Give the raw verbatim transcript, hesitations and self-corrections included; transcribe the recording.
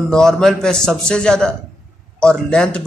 Normal पे सबसे ज़्यादा और लेंथ।